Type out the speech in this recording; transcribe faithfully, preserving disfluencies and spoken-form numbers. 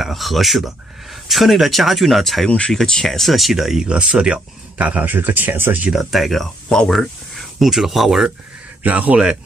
合适的。车内的家具呢，采用是一个浅色系的一个色调，大家看是一个浅色系的，带个花纹，木质的花纹。然后呢，